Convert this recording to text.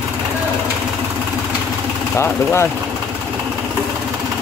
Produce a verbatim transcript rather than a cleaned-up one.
Đó, đúng rồi.